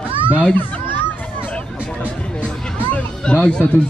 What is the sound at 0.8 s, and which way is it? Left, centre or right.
Children playing, left.